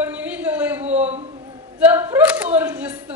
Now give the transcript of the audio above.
Не видела его до прошлого Рождества.